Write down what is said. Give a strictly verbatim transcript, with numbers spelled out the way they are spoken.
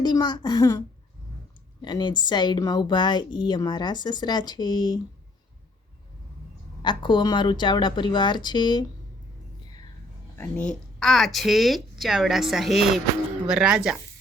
ગાડીમાં. અને સાઈડમાં ઊભા એ અમારા સસરા છે. આખું અમારું ચાવડા પરિવાર છે. અને આ છે ચાવડા સાહેબ વરરાજા.